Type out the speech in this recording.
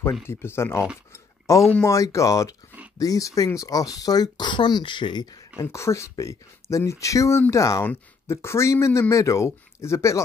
20% off. Oh my god, these things are so crunchy and crispy. Then you chew them down, the cream in the middle is a bit like